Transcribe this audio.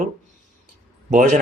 భోజన.